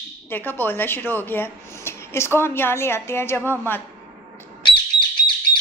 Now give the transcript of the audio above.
देखा, बोलना शुरू हो गया है। इसको हम यहाँ ले आते हैं जब हम।